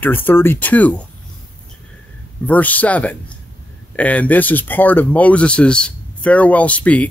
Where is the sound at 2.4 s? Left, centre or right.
Centre.